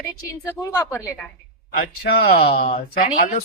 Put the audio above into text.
चिंच गुळ वापरलेला आहे. अच्छा, आलं.